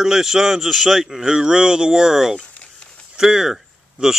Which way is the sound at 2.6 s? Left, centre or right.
Centre.